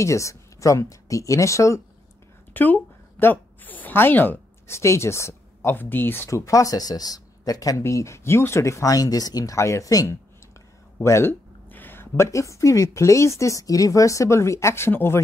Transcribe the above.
Stages from the initial to the final stages of these two processes that can be used to define this entire thing. Well, but if we replace this irreversible reaction over